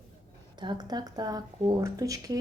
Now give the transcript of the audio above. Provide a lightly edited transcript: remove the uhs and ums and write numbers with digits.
Так, курточки.